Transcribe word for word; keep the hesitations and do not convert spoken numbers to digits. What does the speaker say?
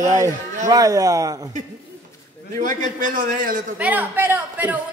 Ay, vaya. Igual que el pelo de ella le tocó. Pero, pero, pero.